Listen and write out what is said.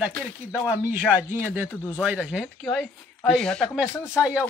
Daquele que dá uma mijadinha dentro dos olhos da gente, que olha, aí já tá começando a sair.